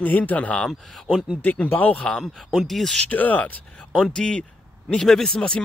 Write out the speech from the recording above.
Hintern haben und einen dicken Bauch haben und die es stört und die nicht mehr wissen, was sie